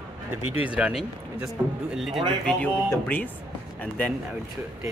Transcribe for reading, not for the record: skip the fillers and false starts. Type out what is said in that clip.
The video is running. We just do a little bit video with the bridge, and then I will tell.